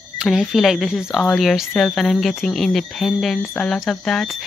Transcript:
And I feel like this is all yourself, and I'm getting independence, a lot of that.